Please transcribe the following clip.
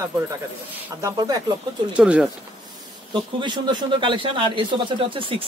তারপরে টাকা দিবেন। আর দাম পড়বে 1,40,000। তো খুবই সুন্দর সুন্দর কালেকশন। আর এই সোফা সেটটা হচ্ছে 6।